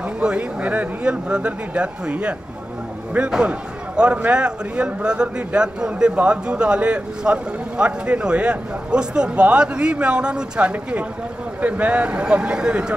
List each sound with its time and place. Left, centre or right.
0.2 s speech: centre